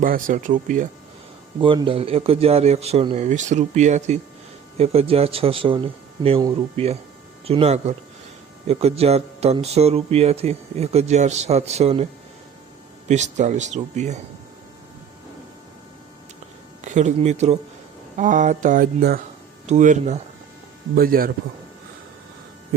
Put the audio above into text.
62 રૂપિયા. ગોંડલ 1120 રૂપિયાથી 1690 રૂપિયા. જુનાગઢ 1300 રૂપિયાથી 1745 રૂપિયા. ખેડૂત મિત્રો, આ હતા આજના તુવેરના બજાર ભાવ.